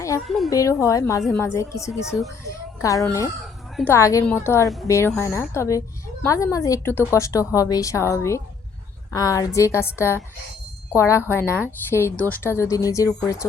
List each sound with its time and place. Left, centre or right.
0.3 s speech: centre
0.5 s a woman's voice: centre
1.9 s speech: centre
2.5 s a woman's voice: centre